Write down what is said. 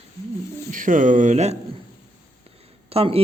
Şöyle tam.